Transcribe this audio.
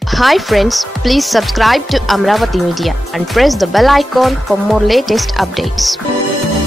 Hi friends, please subscribe to Amravati Media and press the bell icon for more latest updates.